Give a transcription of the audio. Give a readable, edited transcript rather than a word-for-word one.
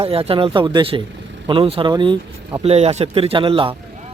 या चॅनलचा उद्देश आहे. म्हणून सर्वांनी आपल्या या शेतकरी चॅनलला.